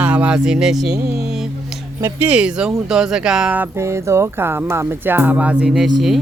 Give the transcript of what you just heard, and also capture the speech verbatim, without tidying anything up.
ပါစေနဲ့ရှင်။မပြည့်စုံဟုသောစကားဘယ်သောခါမှမကြားပါစေနဲ့ရှင်။